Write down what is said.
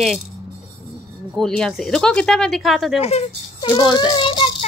ये गोलियां से। रुको कितना मैं दिखा तो दूँ। ये बोलते।